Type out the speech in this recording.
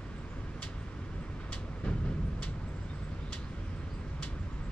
(no speech)